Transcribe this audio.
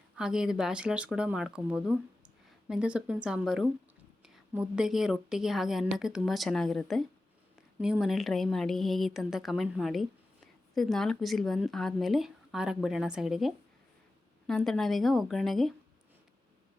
ಹಾಗೆ ಇದು ಬ್ಯಾಚುಲರ್ಸ್ ಕೂಡ ಮಾಡ್ಕೊಬೋದು. ಮೆಂತ್ಯ ಸೊಪ್ಪಿನ ಸಾಂಬಾರು ಮುದ್ದೆಗೆ, ರೊಟ್ಟಿಗೆ ಹಾಗೆ ಅನ್ನಕ್ಕೆ ತುಂಬ ಚೆನ್ನಾಗಿರುತ್ತೆ. ನೀವು ಮನೇಲಿ ಟ್ರೈ ಮಾಡಿ ಹೇಗಿತ್ತಂತ ಕಮೆಂಟ್ ಮಾಡಿ. ಇದು 4 ವಿಸಿಲ್ ಬಂದು ಆದಮೇಲೆ ಆರಕ್ಕೆ ಬಿಡೋಣ ಸೈಡಿಗೆ. ನಂತರ ನಾವೀಗ ಒಗ್ಗರಣೆಗೆ.